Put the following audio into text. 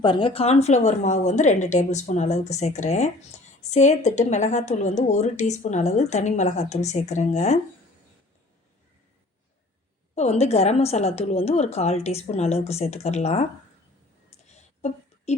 பாருங்கள், கார்ன்ஃப்ளவர் மாவு வந்து 2 டேபிள் ஸ்பூன் அளவுக்கு சேர்க்குறேன். சேர்த்துட்டு மிளகாத்தூள் வந்து 1 டீஸ்பூன் அளவு தனி மிளகாத்தூள் சேர்க்குறேங்க. இப்போ வந்து கரம் மசாலா தூள் வந்து ஒரு 1/4 டீஸ்பூன் அளவுக்கு சேர்த்துக்கிறலாம். இப்போ.